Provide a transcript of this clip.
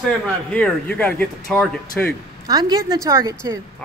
Stand right here, you got to get the target too. I'm getting the target too.